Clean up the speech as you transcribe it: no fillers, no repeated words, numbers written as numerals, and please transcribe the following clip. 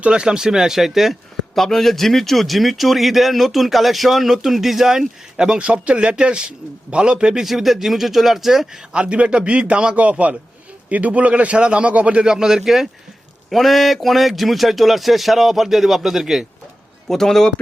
চলে আসলাম সিমে শাড়িতে। তো আপনার যে জিমিচুর ঈদের নতুন কালেকশন, নতুন ডিজাইন এবং সবচেয়ে লেটেস্ট ভালো ফেব্রিক্স জিমিচু চলে আসছে। আর দিবে একটা বিগ ধামাকা অফার। ঈদ উপলক্ষে একটা সেরা ধামাকা অফার দিয়ে দেবো আপনাদেরকে। অনেক অনেক জিমিচু শাড়ি চলে আসছে, সেরা অফার দিয়ে দেবো আপনাদেরকে। প্রথমে দেখবো।